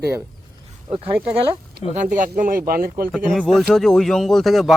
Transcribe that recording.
যাবে ওই খানিকটা গেলে ওখান থেকে একদম ওই বাঁধের কোল থেকে। তুমি বলছো যে ওই জঙ্গল থেকে।